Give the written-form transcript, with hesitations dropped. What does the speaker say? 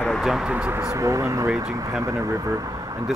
I jumped into the swollen, raging Pembina River and